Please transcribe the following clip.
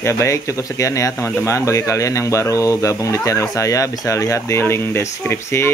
Ya baik, cukup sekian ya teman-teman. Bagi kalian yang baru gabung di channel saya, bisa lihat di link deskripsi.